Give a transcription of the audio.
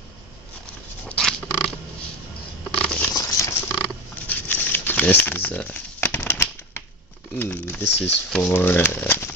This is ooh, this is for.